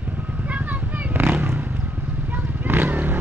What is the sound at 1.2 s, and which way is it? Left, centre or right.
Vehicle, right.